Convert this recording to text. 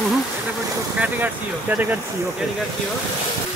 यतापट्टिको category सी हो। Category C, okay. Category C हो।